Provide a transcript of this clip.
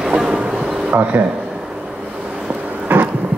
Okay.